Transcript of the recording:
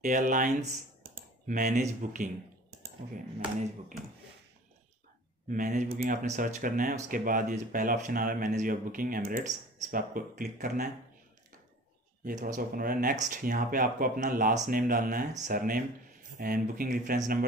Airlines manage booking. Okay, manage booking, manage booking आपने search करना है। उसके बाद ये जो पहला ऑप्शन आ रहा है manage your booking Emirates, इस पर आपको क्लिक करना है। ये थोड़ा सा ओपन हो रहा है। नेक्स्ट यहाँ पे आपको अपना लास्ट नेम डालना है, surname and booking reference number।